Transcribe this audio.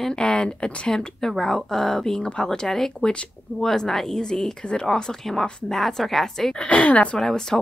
And attempt the route of being apologetic, which was not easy because it also came off mad sarcastic. That's what I was told.